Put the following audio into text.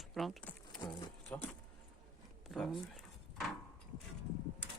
Pronto. Pronto.